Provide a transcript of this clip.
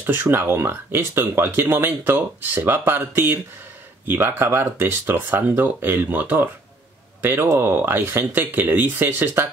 Esto es una goma. Esto en cualquier momento se va a partir y va a acabar destrozando el motor. Pero hay gente que le dices esta